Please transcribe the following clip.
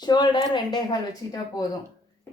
Shoulder 2.25 வச்சுக்கிட்டா போதும்.